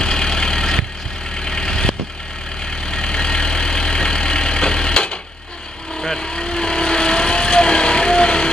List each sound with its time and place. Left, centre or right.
0.0 s vehicle: centre